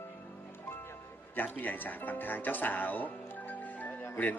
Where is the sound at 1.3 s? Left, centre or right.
Left.